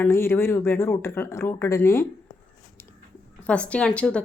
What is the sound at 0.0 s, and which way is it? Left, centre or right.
Speech, centre.